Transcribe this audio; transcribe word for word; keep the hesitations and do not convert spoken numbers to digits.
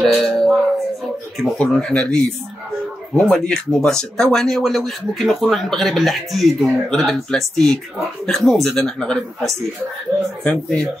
كيما نقولوا نحن الريف هما اللي يخدموا برشا. توا هنا ولاو يخدموا كيما نقولوا نحن بغريب الحديد وغريب البلاستيك، نخدموهم زاد نحن غريب البلاستيك، فهمتني؟